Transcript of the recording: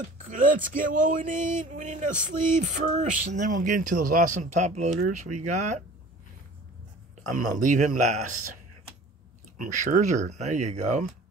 Let's get what we need. We need a sleeve first, and then we'll get into those awesome Toploaders we got. I'm going to leave him last. Scherzer, there you go.